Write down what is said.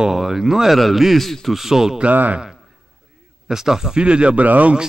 Oh, não era lícito soltar esta filha de Abraão que